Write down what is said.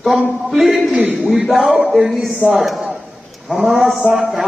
Completely without any charge हमारा साथ।